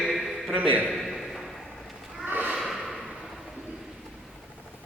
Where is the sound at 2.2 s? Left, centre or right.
Right.